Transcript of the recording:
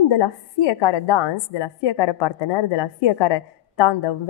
De la fiecare dans, de la fiecare partener, de la fiecare tandem.